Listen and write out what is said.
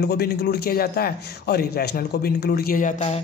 को भी इंक्लूड किया जाता है और इरेशनल को भी इंक्लूड किया जाता है।